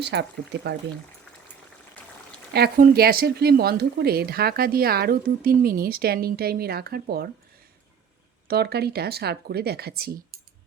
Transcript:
Serve করতে পারবেন। এখন গ্যাসের ফ্লেম বন্ধ করে ঢাকা দিয়ে আরও 2-3 মিনিট স্ট্যান্ডিং টাইমে রাখার পর তরকারিটা সার্ভ করে দেখাচ্ছি।